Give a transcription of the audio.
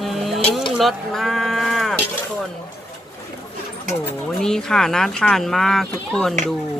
รสมากทุกคน โห นี่ค่ะ น่าทานมากทุกคนดู